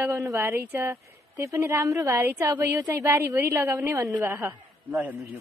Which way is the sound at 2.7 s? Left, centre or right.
Right.